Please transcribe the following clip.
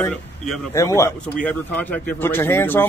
You have an appointment. And what? So we have your contact information. Put your hands on